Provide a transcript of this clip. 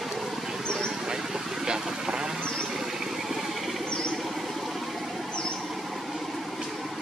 មានទៅវាយទុកពីការហាត់ប្រាណ។